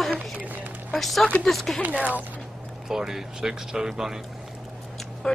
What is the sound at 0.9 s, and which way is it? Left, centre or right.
Speech, centre.